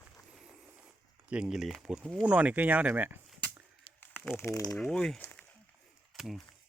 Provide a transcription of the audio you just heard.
เก่งอีหลีผุดโอ้นอนนี่คือยาวแต่แม่ โอ้โห